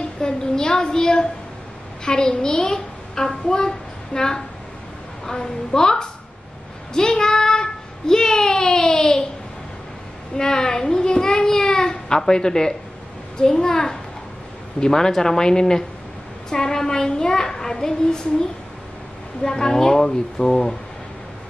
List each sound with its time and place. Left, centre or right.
0.2 s a child's voice: centre
6.9 s child singing: centre
10.3 s a child's voice: centre